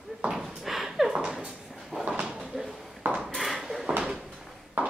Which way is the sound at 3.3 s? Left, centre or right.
Centre.